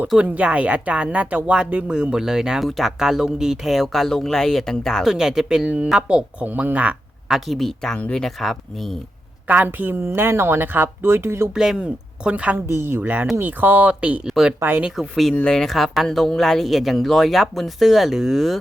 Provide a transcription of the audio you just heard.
ส่วนใหญ่อาจารย์น่าจะวาดด้วยมือหมดเลยนะ ดูจากการลง detail การลงรายละเอียดต่างๆ ส่วนใหญ่จะเป็นหน้าปกของมังงะอาคิบิจังด้วยนะครับ นี่ การพิมพ์แน่นอนนะครับ ด้วยรูปเล่มค่อนข้างดีอยู่แล้วนะไม่มีข้อติเปิดไปนี่คือฟินเลยนะครับ การลงรายละเอียดอย่างรอยยับบนเสื้อหรือ